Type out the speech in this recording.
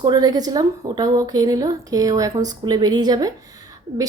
করে রেখেছিলাম, ওটাও ও খেয়ে নিল। খেয়ে ও এখন স্কুলে বেরিয়ে যাবে।